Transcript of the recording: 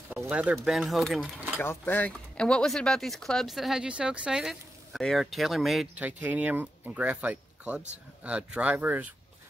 A leather Ben Hogan golf bag. And what was it about these clubs that had you so excited? They are tailor-made titanium and graphite clubs. Drivers.